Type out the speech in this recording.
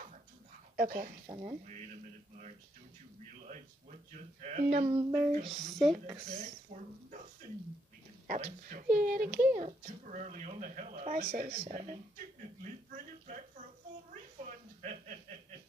Okay, found one. Wait a minute, Marge. Don't you realize what just happened? Number 6. For nothing. We can That's pretty cute. Temporarily own the hell out of it, I say so. And then indignantly bring it back for a full refund.